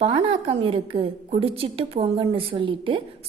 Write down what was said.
பானாக்கம் இருக்கு, குடிச்சிட்டு போங்கன்னு சொல்லிட்டு.